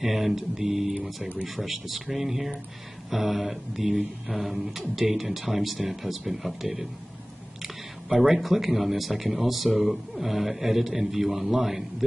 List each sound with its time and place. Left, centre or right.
0.0 s speech: centre